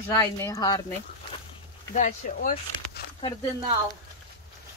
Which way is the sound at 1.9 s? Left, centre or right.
Left.